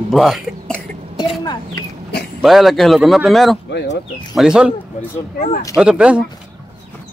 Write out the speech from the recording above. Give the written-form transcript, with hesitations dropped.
Va. ¿Quieren más? Vaya la que se lo comió primero. Vaya, otra. Marisol. Marisol. Otro pedazo.